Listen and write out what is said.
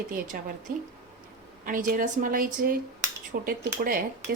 याच्यावरती आणि जे रसमलाईचे छोटे तुकडे आहेत ते.